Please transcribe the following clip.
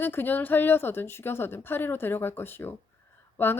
그녀를 살려서든 죽여서든 파리로 데려갈 것이오. 왕은.